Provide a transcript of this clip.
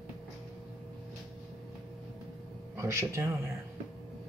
Push it down there.